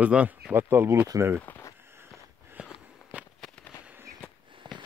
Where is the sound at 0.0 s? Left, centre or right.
Centre.